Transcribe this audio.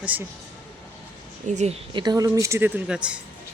এই যে এটা হলো মিষ্টি তেঁতুল গাছ।